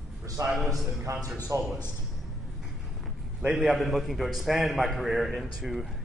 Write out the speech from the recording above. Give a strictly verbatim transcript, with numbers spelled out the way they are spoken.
Recitalist and concert soloist. Lately, I've been looking to expand my career into